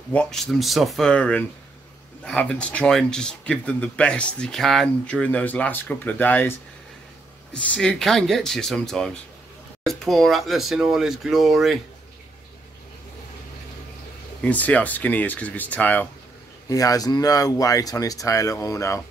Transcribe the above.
Watch them suffer and having to try and just give them the best you can during those last couple of days. It can get to you sometimes. There's poor Atlas in all his glory. You can see how skinny he is because of his tail. He has no weight on his tail at all now.